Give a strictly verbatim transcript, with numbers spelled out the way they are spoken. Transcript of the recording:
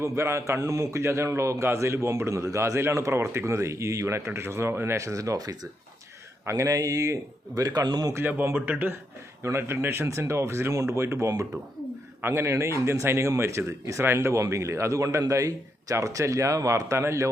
ഇവർ കണ്ണും മൂക്കില്ലാതെയാണല്ലോ ഗാസയിൽ ബോംബിടുന്നത്. ഗാസയിലാണ് പ്രവർത്തിക്കുന്നത് ഈ യുണൈറ്റഡ് നേഷൻസിന്റെ ഓഫീസ്. അങ്ങനെ ഈ ഇവർ കണ്ണും മൂക്കില്ല ബോംബിട്ടിട്ട് യുണൈറ്റഡ് നേഷൻസിന്റെ ഓഫീസിലും കൊണ്ടുപോയിട്ട് ബോംബിട്ടു. അങ്ങനെയാണ് ഇന്ത്യൻ സൈനികൻ മരിച്ചത് ഇസ്രായേലിന്റെ ബോംബിങ്ങിൽ. അതുകൊണ്ട് എന്തായി? ചർച്ചയില്ല, വാർത്താനമില്ല.